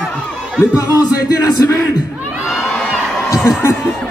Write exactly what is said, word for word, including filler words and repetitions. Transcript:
Les parents, ça a été la semaine.